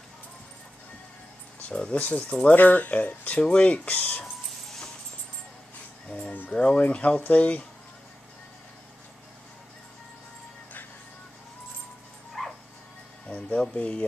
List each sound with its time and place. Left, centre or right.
1.7 s speech: centre
2.0 s speech: left
6.1 s speech: left
6.5 s speech: left
12.3 s dog: centre
13.3 s speech: left